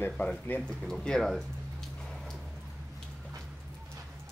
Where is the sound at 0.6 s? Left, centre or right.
Centre.